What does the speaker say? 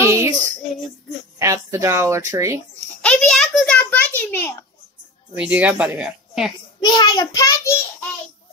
These at the Dollar Tree. And we also got buttermilk. We do got buttermilk. Here. We had a patty, a.